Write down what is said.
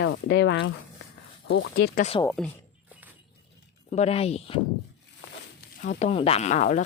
ได้วาง หกเจ็ดกระสอบนี่ บ่ได้ เฮาต้องดำเอาแล้ว